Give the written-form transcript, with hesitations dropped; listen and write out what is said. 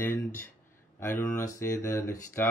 I don't wanna say the like star.